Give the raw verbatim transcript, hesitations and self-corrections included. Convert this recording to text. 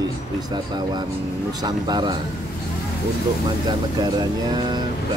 Wisatawan Nusantara. Untuk mancanegaranya.